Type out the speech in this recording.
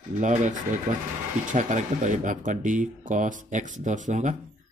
Log x को एक बार पीछा करेंगे तो ये आपका D cos x दोस्तों होगा।